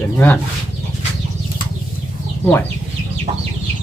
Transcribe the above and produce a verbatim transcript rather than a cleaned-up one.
เป็นงาน ห่วย